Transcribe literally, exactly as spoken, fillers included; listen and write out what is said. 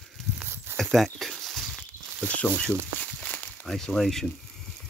Effect of social isolation.